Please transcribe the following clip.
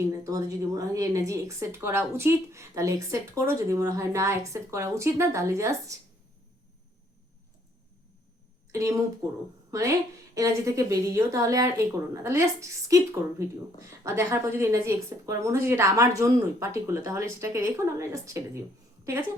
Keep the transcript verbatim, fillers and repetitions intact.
তোমাদের যদি মনে হয় যে এনার্জি একসেপ্ট করা উচিত, তাহলে একসেপ্ট করো। যদি মনে হয় না, একসেপ্ট করা উচিত না, তাহলে জাস্ট রিমুভ করো, মানে এনার্জি থেকে বেরিয়েও, তাহলে আর এ করো না, তাহলে জাস্ট স্কিপ করো ভিডিও। বা দেখার পর যদি এনার্জি একসেপ্ট করা মনে হচ্ছে যেটা আমার জন্যই পার্টিকুলার, তাহলে সেটাকে রেখো, নাহলে জাস্ট ছেড়ে দিও, ঠিক আছে?